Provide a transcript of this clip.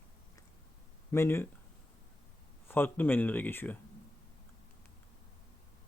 Menü farklı menülere geçiyor.